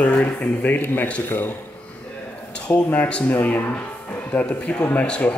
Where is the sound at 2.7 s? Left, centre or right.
Centre.